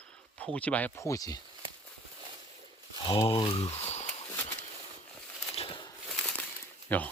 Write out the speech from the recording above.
포구지 봐요, 포구지. 어휴. 야.